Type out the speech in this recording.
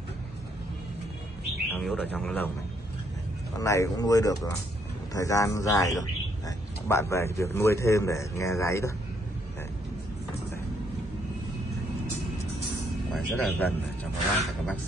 Đang nhốt ở trong cái lồng này. Con này cũng nuôi được một thời gian dài rồi. Đấy, các bạn về việc nuôi thêm để nghe gáy thôi. Đấy. Đấy. Quay rất là gần để cho các bác.